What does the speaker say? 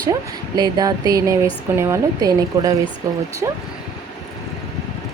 లేదా తేనె వేసుకునే వాళ్ళు తేనె కూడా వేసుకోవచ్చు.